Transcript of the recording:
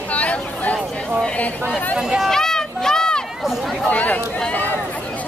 Og.